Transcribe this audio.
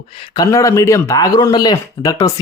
Kannada medium ಬ್ಯಾಕ್ಗ್ರೌಂಡ್ನಲ್ಲೇ doctor.